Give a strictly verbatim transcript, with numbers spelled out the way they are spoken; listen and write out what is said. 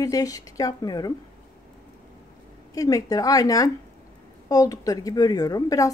Bir değişiklik yapmıyorum. İlmekleri aynen oldukları gibi örüyorum. Biraz